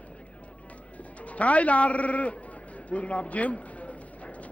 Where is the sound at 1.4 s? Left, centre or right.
Left.